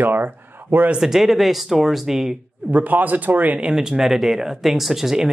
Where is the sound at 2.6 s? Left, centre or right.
Right.